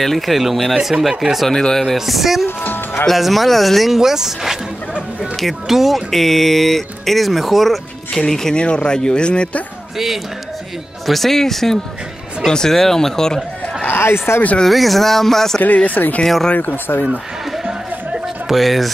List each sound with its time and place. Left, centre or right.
0.0 s speech: centre
1.5 s speech: centre
2.0 s speech: centre
2.4 s speech: left
3.1 s speech: centre
8.2 s speech: centre
8.5 s speech: left
11.1 s speech: centre
13.8 s speech: left
14.7 s speech: centre
15.6 s speech: left
16.5 s speech: left
18.5 s speech: centre